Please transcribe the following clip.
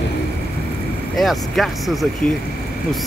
É as garças aqui no